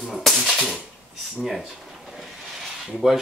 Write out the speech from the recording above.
Еще снять небольшой.